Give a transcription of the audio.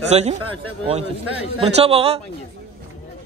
Siznikimi? Buncha bag'a?